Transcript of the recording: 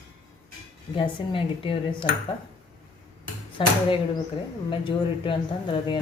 ಗ್ಯಾಸಿನ ಮ್ಯಾಗ ಇಟ್ಟೇವ್ರಿ. ಸ್ವಲ್ಪ ಸಣ್ಣ ಉರಿಯಾಗ ಇಡ್ಬೇಕು ರೀ. ಒಮ್ಮೆ ಜೋರು ಇಟ್ಟಿವಿ ಅಂತಂದ್ರೆ ಅದು.